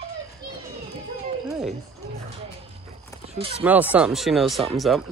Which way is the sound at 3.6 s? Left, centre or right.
Centre.